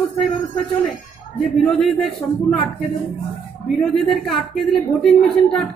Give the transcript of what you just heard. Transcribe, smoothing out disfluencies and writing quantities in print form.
এই ব্যবস্থা চলে যে বিরোধীদের সম্পূর্ণ আটকে দেবে? বিরোধীদেরকে আটকে দিলে ভোটিং মেশিনটা।